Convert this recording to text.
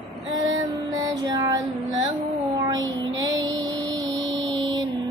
ألم نجعل له عينين.